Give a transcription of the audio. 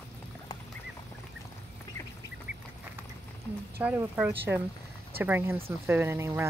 Try to approach him to bring him some food and he runs.